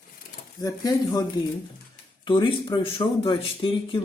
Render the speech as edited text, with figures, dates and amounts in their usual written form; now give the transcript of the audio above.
За 5 годин турист пройшов 24 кілометри.